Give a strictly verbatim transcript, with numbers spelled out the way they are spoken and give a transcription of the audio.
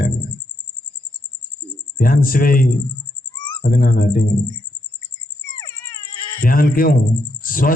ધ્યાન સિવાય અજ્ઞાન હટે નહીં. ધ્યાન કેવું? સ્વ.